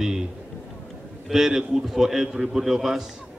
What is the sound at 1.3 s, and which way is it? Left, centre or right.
A man's voice, centre.